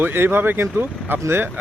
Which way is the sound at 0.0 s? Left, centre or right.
Right.